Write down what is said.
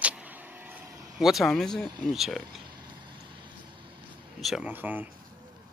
What time is it? Let me check. Let me check my phone.